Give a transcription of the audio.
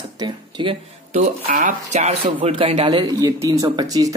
सकते हैं, ठीक है। तो आप 400 वोल्ट का ही डालें, ये 325।